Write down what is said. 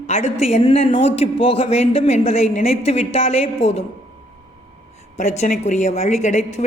அடுத்து என்ன நோக்கி போக வேண்டும் என்பதை நினைத்து விட்டாலே போதும், பிரச்சனைக்குரிய வழி கிடைத்து.